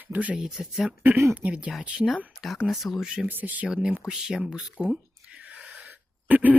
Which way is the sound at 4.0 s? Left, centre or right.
Centre.